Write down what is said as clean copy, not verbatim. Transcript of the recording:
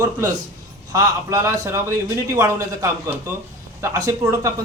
Plus हा आपल्याला शरीरामध्ये इम्युनिटी वाढवण्याचं काम करतो. तर असे प्रोडक्ट आपण.